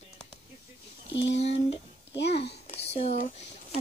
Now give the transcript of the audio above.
And yeah, so.